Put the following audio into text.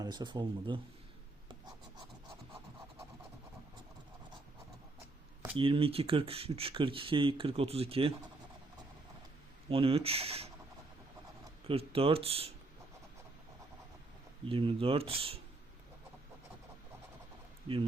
Maalesef olmadı. 22, 43, 42, 40, 32, 13, 44, 24,